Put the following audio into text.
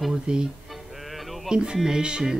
For the information.